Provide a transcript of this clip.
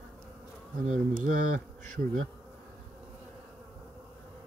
Anarımız da şurada.